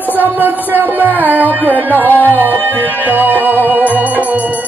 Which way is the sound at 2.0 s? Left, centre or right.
Left.